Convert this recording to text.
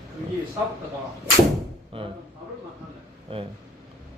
그게 사부터가 네. 바로만 하네. 네.